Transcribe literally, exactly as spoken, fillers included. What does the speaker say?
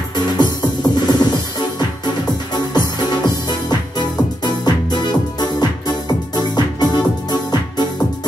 (no speech)